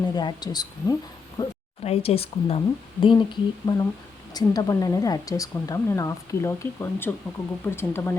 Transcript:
అనేది యాడ్ చేసుకుని ఫ్రై చేసుకుందాము. దీనికి మనం చింతపండు అనేది యాడ్ చేసుకుంటాం. నేను హాఫ్ కిలోకి కొంచెం ఒక గుప్పెడు చింతపండు.